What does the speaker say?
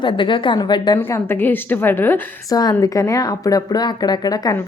పెద్దగా కనబడడానికి అంతగా ఇష్టపడరు. సో అందుకనే అప్పుడప్పుడు అక్కడక్కడ.